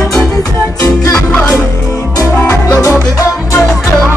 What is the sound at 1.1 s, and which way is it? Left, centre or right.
Music, centre.